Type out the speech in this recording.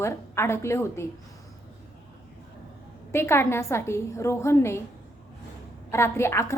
अडकले होते. ते काढण्यासाठी रोहनने रात्री 11.